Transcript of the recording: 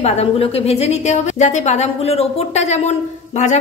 বাদামগুলোকে ভেজে নিতে হবে, যাতে বাদামগুলোর ওপরটা যেমন ভাজা।